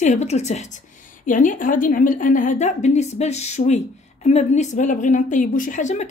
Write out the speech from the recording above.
تيهبط لتحت. يعني غادي نعمل أنا هذا بالنسبة للشوي، اما بالنسبة لا بغينا نطيبوا شي حاجة ما.